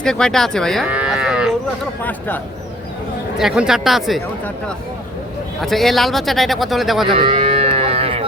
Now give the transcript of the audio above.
আজকে কয়টা আছে ভাইয়া? গরু আসলে পাঁচটা। এখন চারটা আছে। এখন চারটা। আচ্ছা, এই লাল বাচ্চাটা এটা কত হলে দেওয়া যাবে?